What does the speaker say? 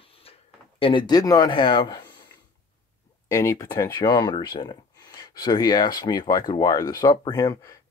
And it did not have any potentiometers in it. So he asked me if I could wire this up for him.